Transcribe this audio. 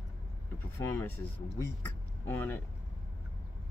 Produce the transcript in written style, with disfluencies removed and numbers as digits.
The performance is weak on it.